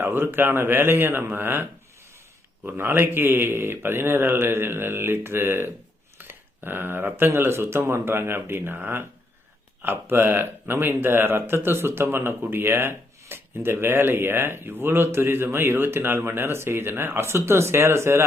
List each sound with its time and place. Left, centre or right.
0.0 s speech: right
2.6 s speech: right